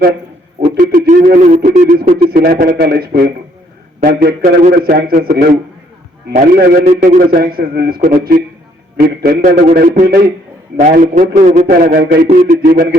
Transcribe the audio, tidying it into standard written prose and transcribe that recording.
ఉత్తిత్తి జీవోలు ఉత్తిటి తీసుకొచ్చి శిలాఫలకాలు వేసిపోయిండ్రు. దానికి ఎక్కడ కూడా శాంక్షన్స్ లేవు. మళ్ళీ అవన్నింటినీ కూడా శాంక్షన్స్ తీసుకొని వచ్చి మీకు టెండర్లు కూడా అయిపోయినాయి. 4 కోట్ల రూపాయల వరకు అయిపోయింది జీవన్కి.